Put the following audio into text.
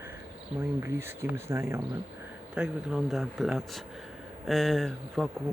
Moim bliskim znajomym. Tak wygląda plac wokół.